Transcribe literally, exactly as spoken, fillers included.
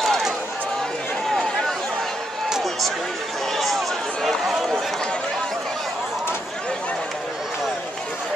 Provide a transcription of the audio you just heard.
Quick screen pass to number eighty-four.